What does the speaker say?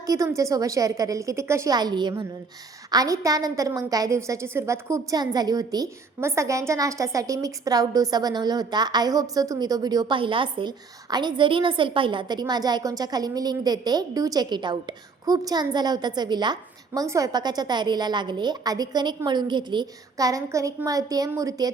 नक्की तुमच्यासोबत शेअर करेल की ती कशी आली आहे म्हणून. आणि त्यानंतर मग काय, दिवसाची सुरुवात खूप छान झाली होती. मग सगळ्यांच्या नाश्त्यासाठी मिक्स स्प्राऊट डोसा बनवला होता. I hope so तुम्ही तो व्हिडिओ पाहिला असेल आणि जरी नसेल पाहिला तरी माझ्या आयकॉनच्या खाली मी लिंक देते, do check it out. खूप छान झाला होता चवीला. मग स्वयंपाकाच्या तयारीला लागले. आधी कणिक मळून घेतली, कारण कणिक मळते मुरते.